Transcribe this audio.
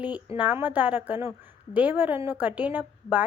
ನಾಮಧಾರಕನು ದೇವರನ್ನು ಕಠಿಣ.